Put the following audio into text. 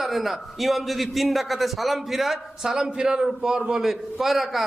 জানে না। ইমাম যদি 3 রাকাতে সালাম ফিরায়, সালাম ফিরানোর পর বলে কয় রাকাত?